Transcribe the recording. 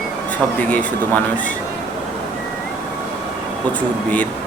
সব দিকে শুধু মানুষ, প্রচুর ভিড়।